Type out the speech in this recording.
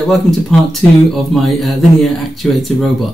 Welcome to part two of my linear actuator robot.